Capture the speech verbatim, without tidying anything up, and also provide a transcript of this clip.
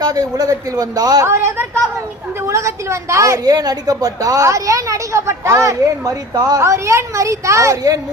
உலகத்தில் வந்தார்? அவர் எதற்காக இந்த உலகத்தில் வந்தார்? அவர் ஏன் அடிக்கப்பட்டார்? அவர் ஏன் அடிக்கப்பட்டார்? அவர் ஏன் மரித்தார்? அவர் ஏன் மரித்தார்? அவர் ஏன்?